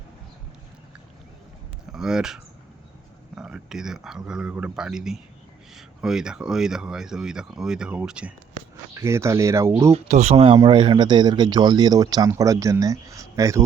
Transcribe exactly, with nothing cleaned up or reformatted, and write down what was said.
আর হালকা হালকা করে বাড়ি দিই। ওই দেখো, ওই দেখো গাইস, ওই দেখো, ওই দেখো উড়ছে। ঠিক আছে, তাহলে এরা উড়ুক। তো সময় আমরা এখানটাতে এদেরকে জল দিয়ে দেবো চান করার জন্যে গাইস।